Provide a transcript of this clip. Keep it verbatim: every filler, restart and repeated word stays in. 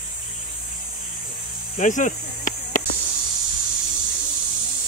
Nice.